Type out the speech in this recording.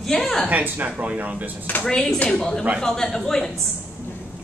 Yeah. Hence not growing their own business. Great example, and we call that avoidance.